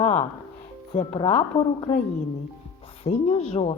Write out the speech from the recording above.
Так, це прапор України, синьо-жовтий.